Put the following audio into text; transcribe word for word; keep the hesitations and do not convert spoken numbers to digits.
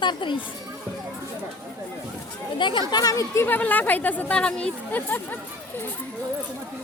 তাড়াতাড়ি। দেখেন তাহামিদ কিভাবে লাফাইতেছে তাহামিদ।